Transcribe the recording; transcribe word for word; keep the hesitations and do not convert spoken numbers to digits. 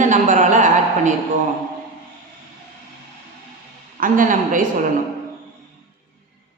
நம்பரால் add பண்ணியிருக்கோம், அந்த நம்பரை சொல்லணும்.